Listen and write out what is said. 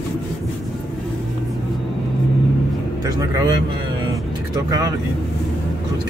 Też nagrałem TikToka i krótki.